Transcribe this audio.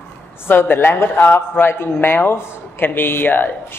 So the language of writing mails can be